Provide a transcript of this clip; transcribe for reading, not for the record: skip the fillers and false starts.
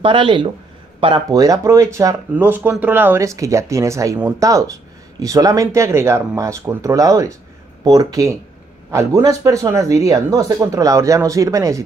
Paralelo para poder aprovechar los controladores que ya tienes ahí montados y solamente agregar más controladores. Porque algunas personas dirían, no, este controlador ya no sirve, necesito